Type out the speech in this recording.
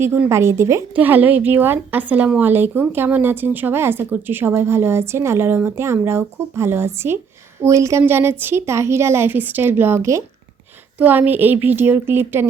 দ্বিগুণ বাড়িয়ে দেবে। তো হ্যালো এভরিওয়ান, আসসালামু আলাইকুম। কেমন আছেন সবাই? আশা করছি সবাই ভালো আছেন। আল্লাহর রহমতে আমরাও খুব ভালো আছি। Welcome জানাচ্ছি তাহিরা লাইফস্টাইল ব্লগে। তো আমি এই ভিডিওর ক্লিপটা